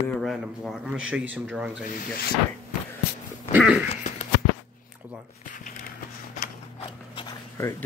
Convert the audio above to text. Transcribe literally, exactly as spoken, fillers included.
Doing a random vlog. I'm gonna show you some drawings I did yesterday. Hold on. Alright.